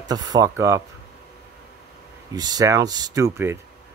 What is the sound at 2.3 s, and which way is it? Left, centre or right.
Speech, centre.